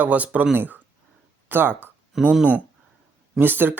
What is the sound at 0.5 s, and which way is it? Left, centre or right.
Speech, right.